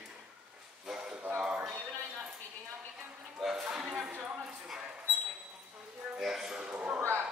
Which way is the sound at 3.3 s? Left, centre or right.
Centre.